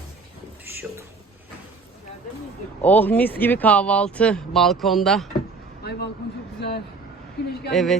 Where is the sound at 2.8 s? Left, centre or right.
Centre.